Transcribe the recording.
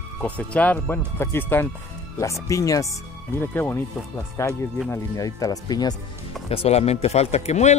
Cosechar. Bueno, pues aquí están las piñas. Mire qué bonito, las calles bien alineaditas las piñas. Ya solamente falta que muela.